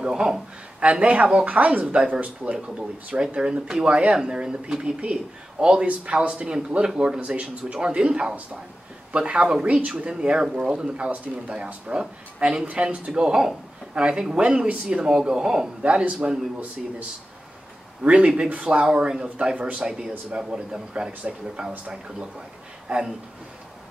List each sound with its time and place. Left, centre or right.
0.0 s speech: centre
15.8 s speech: right
18.0 s speech: centre
19.2 s speech: right
19.8 s speech: centre
22.9 s speech: right